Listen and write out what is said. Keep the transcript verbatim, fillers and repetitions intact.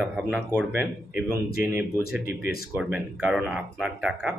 ভাবনা করবেন এবং জেনে বুঝে ডিপিএস করবেন, কারণ আপনার টাকা।